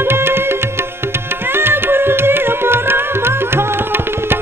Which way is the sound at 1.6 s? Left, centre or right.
Right.